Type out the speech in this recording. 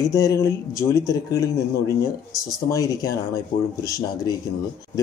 വൈകുന്നേരങ്ങളിൽ ജോലി തിരക്കുകളിൽ നിന്നൊഴിഞ്ഞ് സ്വസ്ഥമായിരിക്കാനാണ് എപ്പോഴും പുരുഷൻ ആഗ്രഹിക്കുന്നത്.